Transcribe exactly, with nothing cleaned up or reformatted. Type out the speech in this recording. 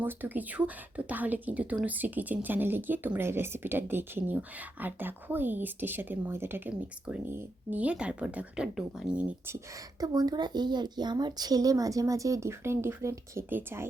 সমস্ত কিছু, তো তাহলে কিন্তু তনুশ্রী কিচেন চ্যানেলে গিয়ে তোমরা এই রেসিপিটা দেখে নিও। আর দেখো, এই ইস্টের সাথে ময়দাটাকে মিক্স করে নিয়ে নিয়ে তারপর দেখো একটা ডো বানিয়ে নিচ্ছি। তো বন্ধুরা, এই আর কি, আমার ছেলে মাঝে মাঝে ডিফারেন্ট ডিফারেন্ট খেতে চায়।